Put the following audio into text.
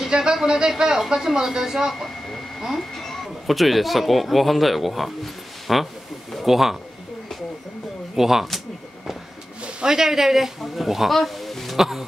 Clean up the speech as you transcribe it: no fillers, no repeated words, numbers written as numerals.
じいちゃんからこの間いっぱいお菓子もらったでしょ。うん？こっちおいでさ、ご飯だよ、ご飯。ん？ご飯。ご飯。おいでおいでおいで。ご飯。